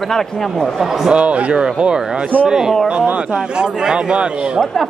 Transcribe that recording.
But not a cam whore. Oh, you're a whore. I see. Total whore all the time. All the How much? What the